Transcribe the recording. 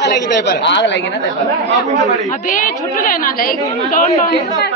आग लगी ना अबे छोटू लेना लेगा।